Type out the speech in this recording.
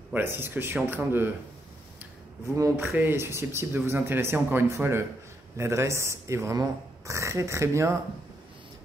Voilà, si ce que je suis en train de vous montrer est susceptible de vous intéresser, encore une fois, l'adresse est vraiment très très bien.